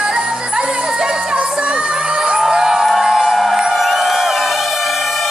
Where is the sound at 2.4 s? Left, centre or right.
Centre.